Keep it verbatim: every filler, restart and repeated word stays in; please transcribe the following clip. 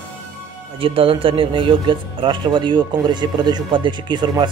अजितदादांचा निर्णय योग्यच, राष्ट्रवादी युवक काँग्रेसचे प्रदेश उपाध्यक्ष किशोर.